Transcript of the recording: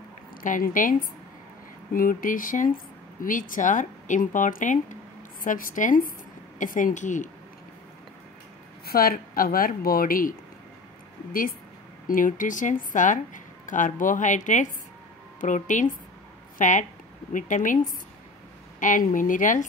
Contains nutrients which are important substance essential for our body. These nutrients are carbohydrates, proteins, fat, vitamins and minerals.